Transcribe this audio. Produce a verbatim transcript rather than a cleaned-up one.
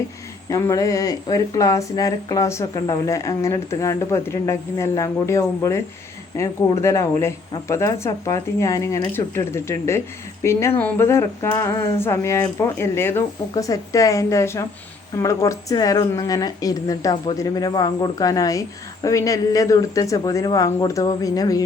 നമ്മൾ ഒരു ക്ലാസ്സിന് അര ക്ലാസ്സൊക്കെ ഉണ്ടാവില്ലേ, അങ്ങനെ എടുത്തുകാണ്ട് പത്തിരി ഉണ്ടാക്കി എല്ലാം കൂടി ആവുമ്പോൾ കൂടുതലാവൂലേ. അപ്പോൾ അതാ ചപ്പാത്തി ഞാനിങ്ങനെ ചുട്ടെടുത്തിട്ടുണ്ട്. പിന്നെ നോമ്പ് തുറക്കാൻ സമയമായപ്പോൾ എല്ലേതും ഒക്കെ സെറ്റായതിന്റെ ശേഷം നമ്മൾ കുറച്ച് നേരം ഒന്നിങ്ങനെ ഇരുന്നിട്ട് അപ്പോഴത്തേനും പിന്നെ വാങ്ങി കൊടുക്കാനായി. അപ്പോൾ പിന്നെ എല്ലാം എടുത്ത് വെച്ചപ്പോഴത്തേന് വാങ്ങി കൊടുത്തപ്പോൾ പിന്നെ.